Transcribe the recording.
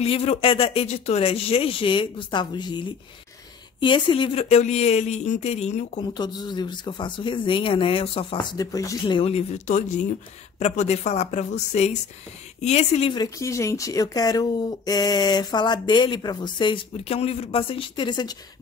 O livro é da editora GG, Gustavo Gili. E esse livro eu li ele inteirinho, como todos os livros que eu faço resenha, né? Eu só faço depois de ler o livro todinho para poder falar para vocês. E esse livro aqui, gente, eu quero falar dele para vocês, porque é um livro bastante interessante.